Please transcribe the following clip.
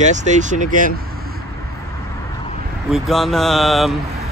Gas station again. We're gonna.